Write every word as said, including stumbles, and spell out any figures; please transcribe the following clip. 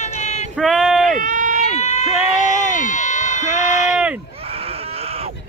Train! Train! Train!